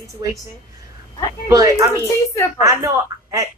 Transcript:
Situation. But I mean, I know.